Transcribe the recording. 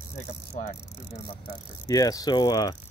Take up the slack. You'll get them up faster. Yeah, so.